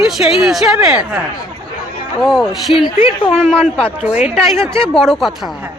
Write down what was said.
সেই হিসেবে। হ্যাঁ। ও, শিল্পীর প্রমাণপত্র, এটাই হচ্ছে বড় কথা।